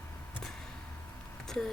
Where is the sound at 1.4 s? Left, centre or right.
Centre.